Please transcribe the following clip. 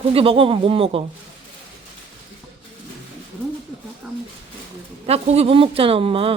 고기 먹으면 못 먹어. 그런 것도 다 까먹고. 나 고기 못 먹잖아, 엄마.